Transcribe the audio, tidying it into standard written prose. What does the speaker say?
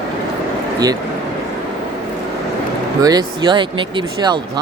Böyle siyah ekmekli bir şey aldı.